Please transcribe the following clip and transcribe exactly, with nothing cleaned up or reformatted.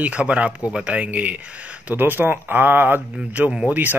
खबर आपको बताएंगे। तो दोस्तों आज जो मोदी।